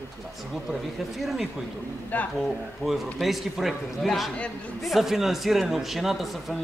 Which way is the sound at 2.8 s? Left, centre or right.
Centre.